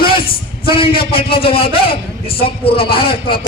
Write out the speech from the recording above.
जरांगे पाटलाचं वादळ हे संपूर्ण महाराष्ट्रात.